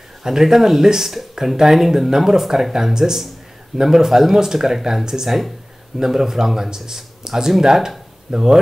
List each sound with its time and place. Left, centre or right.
0.2 s speech: centre